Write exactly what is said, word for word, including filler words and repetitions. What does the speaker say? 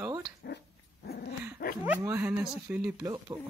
Sort. Og Noah han er selvfølgelig blå på.